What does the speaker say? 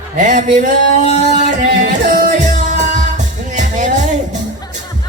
Happy birthday to you. เฮ้ย